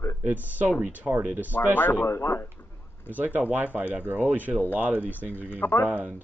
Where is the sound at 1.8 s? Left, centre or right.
Left.